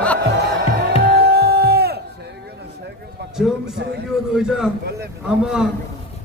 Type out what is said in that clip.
정세균 의장 아마.